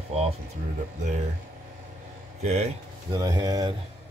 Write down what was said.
Off and threw it up there. Okay, then I had